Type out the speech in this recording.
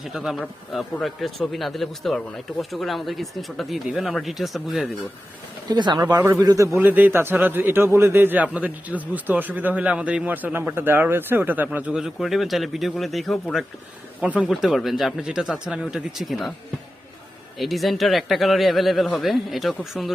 সেটা তো আমরা প্রোডাক্টের ছবি না দিলে বুঝতে পারবো না। একটু কষ্ট করে আমাদেরকে স্ক্রিনশটটা দিয়ে দিবেন, আমরা ডিটেলসটা বুঝিয়ে দিব, ঠিক আছে? আমরা বারবার ভিডিওতে বলে দেই, তাছাড়া এটাও বলে দেই যে আপনাদের ডিটেলস বুঝতে অসুবিধা হলে আমাদের এই হোয়াটসঅ্যাপ নাম্বারটা দেওয়া রয়েছে, ওটাতে আপনারা যোগাযোগ করে নেবেন। চাইলে ভিডিওগুলো দেখেও প্রোডাক্ট কনফার্ম করতে পারবেন যে আপনি যেটা চাচ্ছেন আমি ওটা দিচ্ছি কিনা। এই ডিজাইনটার একটা কালারই অ্যাভেলেবেল হবে, এটাও খুব সুন্দর।